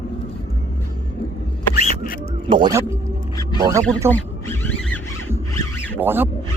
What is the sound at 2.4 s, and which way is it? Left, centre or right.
Speech, centre.